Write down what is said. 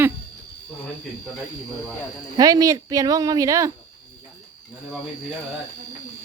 เฮ้ย มีดเปลี่ยนวงมาพี้เด้อ งั้นได้ว่ามีดพี้ได้ก็ได้